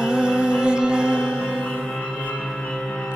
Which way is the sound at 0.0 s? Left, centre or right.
Centre.